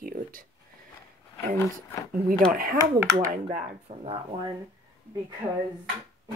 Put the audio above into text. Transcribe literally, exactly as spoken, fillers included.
Cute. And we don't have a blind bag from that one because